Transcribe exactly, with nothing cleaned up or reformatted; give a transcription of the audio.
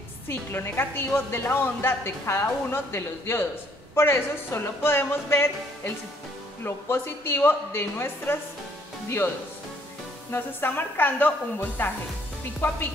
Ciclo negativo de la onda de cada uno de los diodos. Por eso solo podemos ver el ciclo positivo de nuestros diodos. Nos está marcando un voltaje pico a pico.